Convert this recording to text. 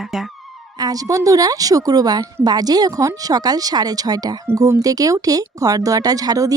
আজ বন্ধুরা শুক্রবার, বাজে এখন সকাল 6:30। ঘুম থেকে উঠে ঘর দোয়াটা ঝাড়ু দিয়ে।